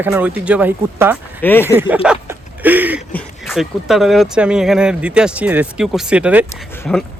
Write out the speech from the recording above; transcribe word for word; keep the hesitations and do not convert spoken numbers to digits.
এখানের ঐতিহ্যবাহী কুত্তা। এই কুত্তাটারে হচ্ছে আমি এখানে দিতে আসছি, রেস্কিউ করছি এটারে এখন।